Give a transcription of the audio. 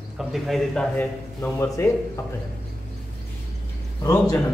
कब दिखाई देता है? नवंबर से अप्रैल। रोगजनन।